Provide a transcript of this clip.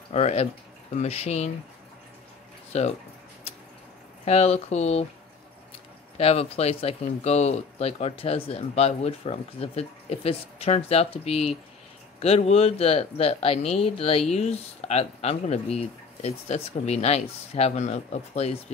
Or a machine. So, hella cool to have a place I can go like Arteza and buy wood from. Because if it turns out to be good wood that I need, that I use, I'm gonna be, that's gonna be nice having a place.